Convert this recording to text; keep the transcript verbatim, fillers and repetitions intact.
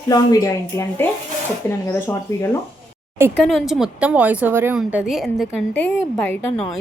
Long video ఏంటి అంటే చెప్పినాను కదా షార్ట్ వీడియోలో. ఇక్కడ నుంచి మొత్తం వాయిస్ ఓవరే ఉంటుంది, ఎందుకంటే బయట నాయిస్.